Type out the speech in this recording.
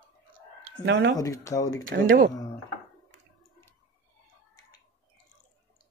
নাও নাও। ওদিক ওদিক। আমি দেবো? হ্যাঁ।